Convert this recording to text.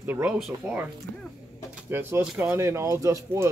The row so far. Yeah. Got Celesticon and all dust foil.